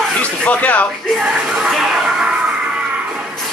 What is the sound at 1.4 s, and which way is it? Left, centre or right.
Music, centre.